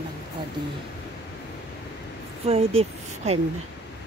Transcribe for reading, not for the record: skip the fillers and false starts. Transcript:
ลังพอดี Feuille de frêne.